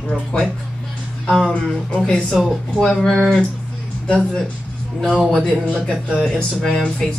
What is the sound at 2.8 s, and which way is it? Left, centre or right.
Speech, centre.